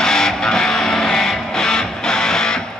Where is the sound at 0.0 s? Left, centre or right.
Centre.